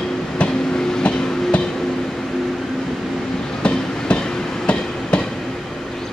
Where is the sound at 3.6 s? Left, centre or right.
Left.